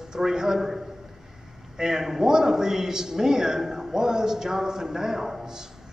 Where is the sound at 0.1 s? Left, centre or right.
Right.